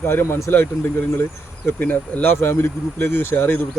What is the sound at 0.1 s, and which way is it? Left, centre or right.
Speech, left.